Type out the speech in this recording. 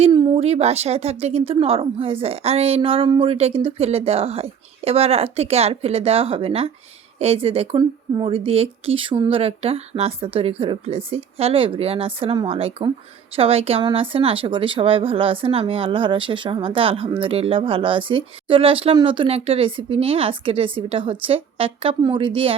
মুড়ি বাসায় থাকলে কিন্তু নরম হয়ে যায়, আর এই নরম মুড়িটা কিন্তু ফেলে দেওয়া হয়। এবার আর থেকে আর ফেলে দেওয়া হবে না। এই যে দেখুন, মুড়ি দিয়ে কি সুন্দর একটা নাস্তা তৈরি করে ফেলেছি। হ্যালো এভরিওয়ান, আসসালামু আলাইকুম। সবাই কেমন আছেন? আশা করি সবাই ভালো আছেন। আমি আল্লাহর অশেষ রহমতে আলহামদুলিল্লাহ ভালো আছি। চলে আসলাম নতুন একটা রেসিপি নিয়ে। আজকের রেসিপিটা হচ্ছে 1 কাপ মুড়ি দিয়ে।